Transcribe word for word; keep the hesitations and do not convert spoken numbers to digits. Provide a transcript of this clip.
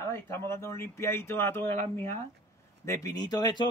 Nada, estamos dando un limpiadito a todas las mijas de pinito de esto.